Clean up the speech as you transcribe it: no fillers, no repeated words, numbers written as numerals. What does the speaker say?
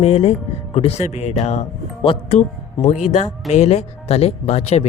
ಮೇಲೆ ಗುಡಿಸಬೇಡ, ಹೊತ್ತು ಮುಗಿದ ಮೇಲೆ ತಲೆ ಬಾಚಬೇಡ.